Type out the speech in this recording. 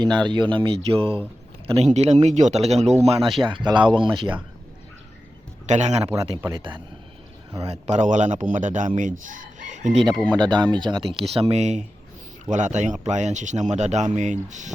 Senaryo na medyo, ano, hindi lang medyo, talagang luma na siya, kalawang na siya. Kailangan na po natin palitan. Alright, para wala na po madadamage. Hindi na po madadamage ang ating kisame, wala tayong appliances na madadamage.